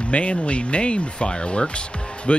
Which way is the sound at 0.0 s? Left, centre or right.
Left.